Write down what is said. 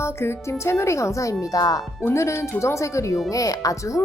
교육팀 최누리 강사입니다. 오늘은 조정색을 이용해 아주